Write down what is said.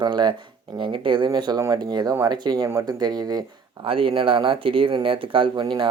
நீங்கள் என்கிட்ட எதுவுமே சொல்ல மாட்டீங்க, ஏதோ மறைக்கிறீங்கன்னு மட்டும் தெரியுது. ஆதி என்னடானா திடீர்னு நேற்று கால் பண்ணி நான்.